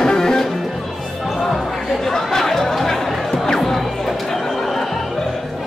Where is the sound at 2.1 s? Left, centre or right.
Centre.